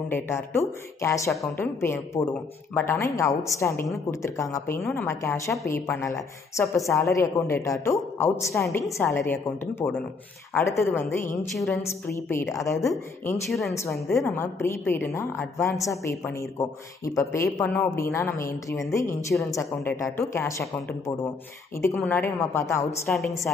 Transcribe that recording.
Debtor to cash அக்கௌண்ட்டுன்னு பே போடுவோம். But ஆனால் இங்கே அவுட்ஸ்டாண்டிங்னு கொடுத்துருக்காங்க. அப்போ இன்னும் நம்ம கேஷாக பே பண்ணலை. ஸோ அப்போ salary account debtor to outstanding salary அக்கௌண்ட்டுன்னு போடணும். அடுத்தது வந்து இன்சூரன்ஸ் ப்ரீபெய்டு, அதாவது இன்சூரன்ஸ் வந்து நம்ம ப்ரீபெய்டுனா அட்வான்ஸாக பே பண்ணியிருக்கோம். இப்போ பே பண்ணோம் அப்படின்னா நம்ம என்ட்ரி வந்து insurance account debtor to cash அக்கௌண்ட்டுன்னு போடுவோம். இதுக்கு முன்னாடி நம்ம பார்த்தா அவுட்ஸ்டாண்டிங்.